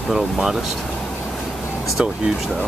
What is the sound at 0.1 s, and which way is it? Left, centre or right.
Speech, centre.